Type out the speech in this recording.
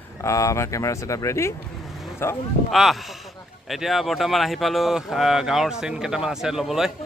আমাৰ camera setup ready. চ' এতিয়া বৰ্তমান আহি পালোঁ, গাঁৱৰ চিন কেইটামান আছে ল'বলৈ।